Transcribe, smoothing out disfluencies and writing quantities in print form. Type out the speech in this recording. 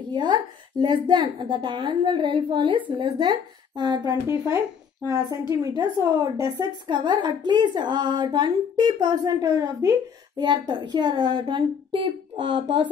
Here less than that annual rainfall is less than 25 centimeters. So deserts cover at least 20% of the earth. Here 20%